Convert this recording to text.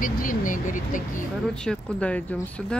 Длинные, говорит, такие. Короче, куда идем? Сюда.